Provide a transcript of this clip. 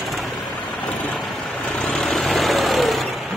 (no speech)